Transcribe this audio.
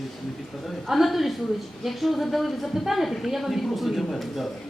Не підпадає? Анатолій Солович, якщо ви задали запитання таке, я вам Ні, просто для відповім. мене, так.